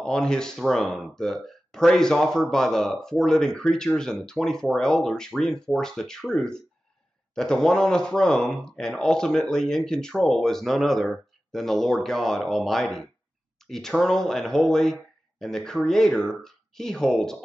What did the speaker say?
on his throne. The praise offered by the four living creatures and the 24 elders reinforced the truth that the one on the throne and ultimately in control is none other than the Lord God Almighty, eternal and holy, and the Creator. He holds